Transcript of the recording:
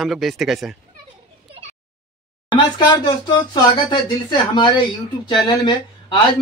हम लोग बेचते कैसे हैं। नमस्कार दोस्तों, स्वागत है दिल से हमारे YouTube channel में। आज।